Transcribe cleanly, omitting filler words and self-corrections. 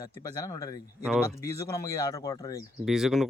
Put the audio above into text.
10-20 ಜನ ನೋಡ್ರಿ ಈಗ. ಇದು ಮತ್ತೆ ಬೀಜಕ್ಕೂ ನಮಗೆ ಆರ್ಡರ್ ಕೊಟ್ರಿ ಈಗ. ಬೀಜಕ್ಕೂ.